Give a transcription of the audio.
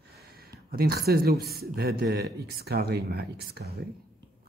غادي نختزلو بهاد x carré مع x carré.